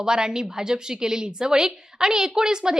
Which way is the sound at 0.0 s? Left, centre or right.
Centre.